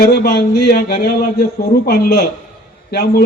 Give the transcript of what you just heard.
घरं बांधली, या घराला जे स्वरूप आणलं त्यामुळे.